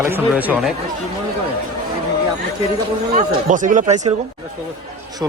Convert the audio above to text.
Collection রয়েছে অনেক। বস, এগুলো প্রাইস কিরকম?